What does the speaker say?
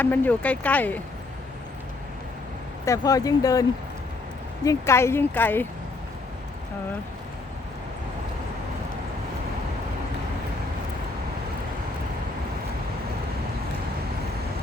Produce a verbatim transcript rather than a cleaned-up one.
มันอยู่ใกล้ๆ แต่พอยิ่งเดิน ยิ่งไกลยิ่งไกล เออ